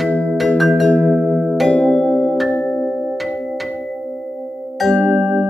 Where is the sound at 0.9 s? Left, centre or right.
Left; by 2.4 s centre.